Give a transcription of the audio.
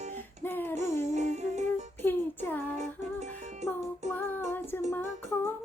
แน่หรือพี่จ๋า บอกว่าจะมาขอ